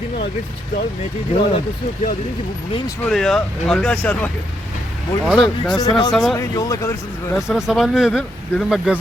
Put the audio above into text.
Agresif çıktı abi. MT7 ile alakası yok ya. Dedim ki bu neymiş böyle ya? Evet. Arkadaşlar bak. Boyunuzdan Abi, ben sana yolda kalırsınız böyle. Ben sana sabah ne dedim? Dedim bak gaz.